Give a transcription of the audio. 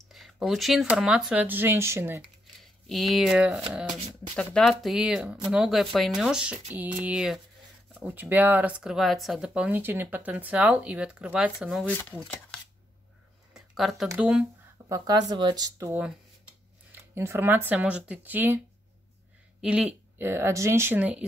Получи информацию от женщины, и тогда ты многое поймешь, и у тебя раскрывается дополнительный потенциал и открывается новый путь. Карта Дом показывает, что информация может идти или от женщины.